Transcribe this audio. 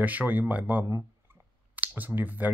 Assure you, my mum was somebody very